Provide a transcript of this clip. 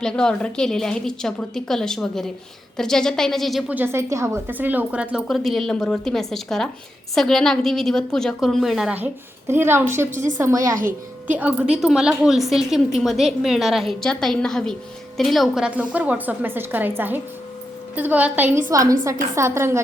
आपल्याकडे ऑर्डर केलेले आहेत इच्छापूर्ती कलश वगैरे. तर ज्या ज्या ताईंना जे जे पूजा साहित्य हवं त्यासाठी लवकरात लवकर दिलेल्या नंबरवरती मेसेज करा. सगळ्यांना अगदी विधिवत पूजा करून मिळणार आहे. तर ही राऊंड शेपची जी समय आहे ती अगदी तुम्हाला होलसेल किमतीमध्ये मिळणार आहे. ज्या ताईंना हवी तरी लवकरात लवकर व्हॉट्सअप मेसेज करायचा आहे. तर बघा, ताईंनी स्वामींसाठी 7 रंगाची.